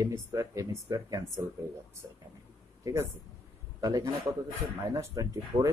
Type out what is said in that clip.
M square M square cancel হয়ে যাচ্ছে এখানে, ঠিক আছে? তাহলে এখানে কত হচ্ছে? -24।